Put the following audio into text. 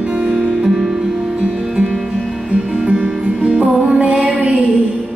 Oh, Mary.